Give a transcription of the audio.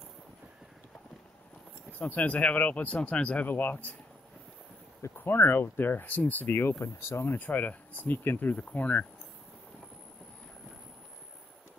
Sometimes I have it open, sometimes I have it locked. The corner out there seems to be open, so I'm going to try to sneak in through the corner.